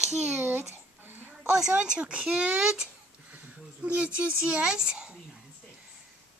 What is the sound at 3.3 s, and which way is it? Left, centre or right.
Speech, right.